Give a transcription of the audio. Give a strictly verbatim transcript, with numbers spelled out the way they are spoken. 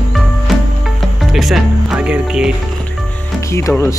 দেখছেন আগের গেট কি ধরনের।